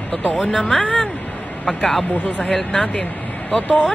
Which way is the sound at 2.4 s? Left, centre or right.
Centre.